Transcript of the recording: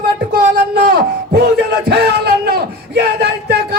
పెట్టుకోవాలన్నా, పూజలు చేయాలన్నా, ఏదైతే.